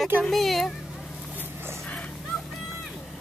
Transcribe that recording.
Come here.